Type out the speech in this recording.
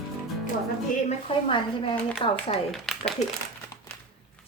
หัวกะทิไม่ค่อยมันใช่ไหมยายเต่าใส่กะทิ